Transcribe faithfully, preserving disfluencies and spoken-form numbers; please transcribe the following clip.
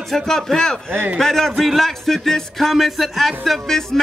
Took a pill. Hey. Better relax to this comments and activist.